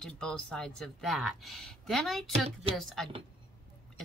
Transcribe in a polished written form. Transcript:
Did both sides of that. Then I took this,